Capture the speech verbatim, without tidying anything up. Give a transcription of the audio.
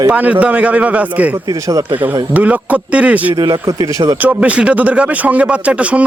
পানির দামে গাভি পাবে আজকে। তিরিশ হাজার টাকা ভাই। দুই লক্ষ তিরিশ। জি, দুই লক্ষ তিরিশ হাজার। চব্বিশ লিটার দুধের গাভি, সঙ্গে বাচ্চা একটা সুন্দর।